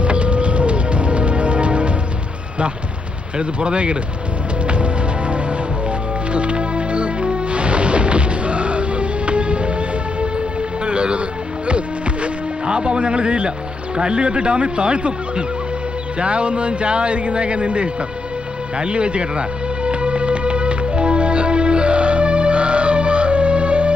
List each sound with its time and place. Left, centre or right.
0.0 s music: right
3.3 s speech: right
4.6 s music: right
6.3 s music: right
10.8 s music: right
13.9 s speech: right
18.8 s music: right